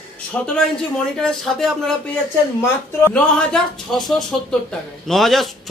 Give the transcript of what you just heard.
17 ইঞ্চি মনিটরের সাথে আপনারা পেয়ে যাচ্ছেন মাত্র 9670 টাকায়। 9000।